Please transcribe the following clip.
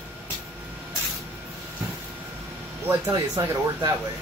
Well, I tell you, it's not going to work that way.